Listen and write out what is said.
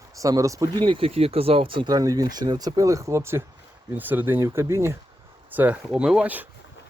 Саме розподільник, який я казав, центральний він ще не вцепили хлопці, він всередині в кабіні. Це омивач.